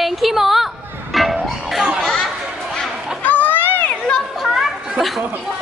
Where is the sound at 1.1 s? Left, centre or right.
Centre.